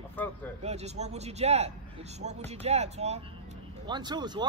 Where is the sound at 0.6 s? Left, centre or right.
Right.